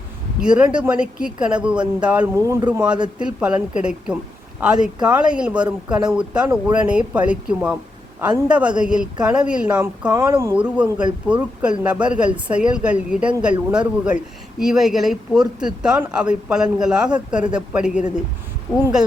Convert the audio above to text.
2 மணிக்கு கனவு வந்தால் 3 மாதத்தில் பலன் கிடைக்கும். அதிகாலையில் வரும் கனவு தான் உடனே பலிக்குமாம். அந்த வகையில் கனவில் நாம் காணும் உருவங்கள், பொருட்கள், நபர்கள், செயல்கள், இடங்கள், உணர்வுகள் இவைகளை பொறுத்துத்தான் அவை பலன்களாக கருதப்படுகிறது. உங்கள்